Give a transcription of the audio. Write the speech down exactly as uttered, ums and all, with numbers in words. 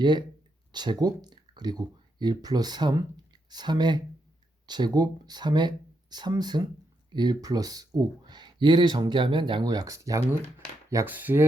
제곱 그리고 일 플러스 삼, 삼의 제곱, 삼의 삼승, 일 플러스 오. 얘를 전개하면 양의 약, 양의 약수의.